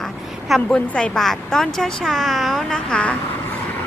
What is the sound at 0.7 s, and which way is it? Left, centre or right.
A child's voice, centre.